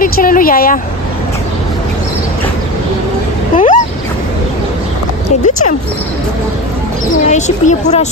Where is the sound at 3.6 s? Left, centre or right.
Left.